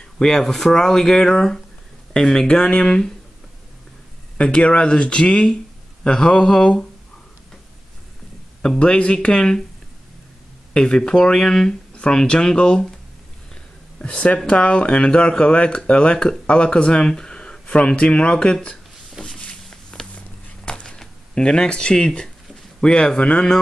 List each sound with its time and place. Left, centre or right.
0.0 s speech: centre
4.4 s speech: centre
8.6 s speech: centre
10.7 s speech: centre
13.9 s speech: centre
19.2 s a sound: centre
22.8 s speech: centre